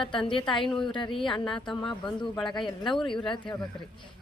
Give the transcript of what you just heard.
ತಂದೆ ತಾಯಿನೂ ಇವ್ರ ರೀ, ಅಣ್ಣ ತಮ್ಮ ಬಂಧು ಬಳಗ ಎಲ್ಲವೂ ಇವ್ರ ಅಂತ ಹೇಳ್ಬೇಕ್ರಿ.